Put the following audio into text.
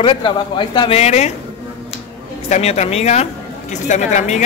De trabajo. Ahí está Bere. Está mi otra amiga. Aquí está mi otra amiga.